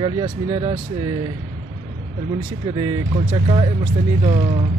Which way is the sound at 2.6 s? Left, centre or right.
Centre.